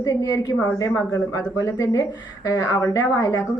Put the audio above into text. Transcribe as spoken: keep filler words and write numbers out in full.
തന്നെയായിരിക്കും അവളുടെ മകളും. അതുപോലെ തന്നെ അവളുടെ വായിലാക്കും.